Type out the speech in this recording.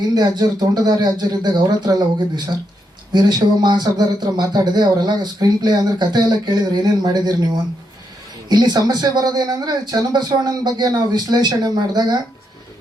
ಹಿಂದೆ ಅಜ್ಜರು, ತೋಂಟದಾರ್ಯ ಅಜ್ಜರು ಇದ್ದಾಗ ಅವ್ರ ಹತ್ರ ಎಲ್ಲ ಹೋಗಿದ್ವಿ ಸರ್. ವೀರಶೈವ ಮಹಾಸಭಾದವ್ರ ಹತ್ರ ಮಾತಾಡಿದೆ. ಅವರೆಲ್ಲ ಸ್ಕ್ರೀನ್ ಪ್ಲೇ ಅಂದ್ರೆ ಕತೆ ಎಲ್ಲ ಕೇಳಿದ್ರು, ಏನೇನು ಮಾಡಿದಿರಿ ನೀವು ಅಂತ. ಇಲ್ಲಿ ಸಮಸ್ಯೆ ಬರೋದೇನಂದ್ರೆ, ಚನ್ನಬಸವಣ್ಣನ ಬಗ್ಗೆ ನಾವು ವಿಶ್ಲೇಷಣೆ ಮಾಡಿದಾಗ.